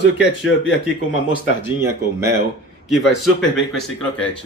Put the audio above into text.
O ketchup aqui com uma mostardinha com mel, que vai super bem com esse croquete.